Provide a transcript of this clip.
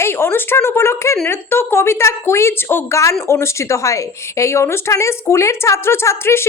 এই অনুষ্ঠান উপলক্ষে নৃত্য, কবিতা, কুইজ ও গান অনুষ্ঠিত হয়। এই অনুষ্ঠানে স্কুলের ছাত্রছাত্রী,